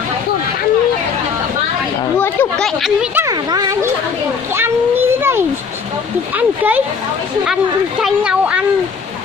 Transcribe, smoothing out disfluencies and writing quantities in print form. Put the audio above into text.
Mua chục cây ăn mới đả ra chứ. Cái ăn như thế này thì ăn cây, ăn tranh nhau ăn.